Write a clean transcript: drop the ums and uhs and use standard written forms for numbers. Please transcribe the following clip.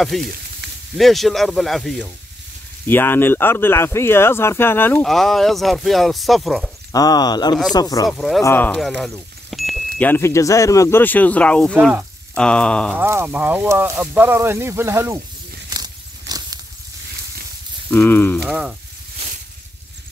العافية. ليش الأرض العافية هو؟ يعني الأرض العافية يظهر فيها الهالوك. يظهر فيها الصفرة. الأرض الصفراء. الصفراء يظهر فيها الهالوك. يعني في الجزائر ما يقدروش يزرعوا فول. ما هو الضرر هني في الهالوك.